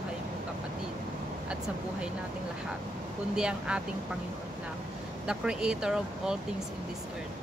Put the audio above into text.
Mo, kapatid, at sa buhay nating lahat, kundi ang ating Panginoon lang, the creator of all things in this earth.